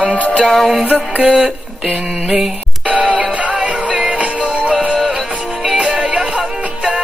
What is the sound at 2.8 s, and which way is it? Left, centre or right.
Music, right.